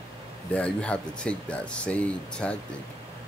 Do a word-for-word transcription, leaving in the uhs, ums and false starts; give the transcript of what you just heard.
Now you have to take that same tactic.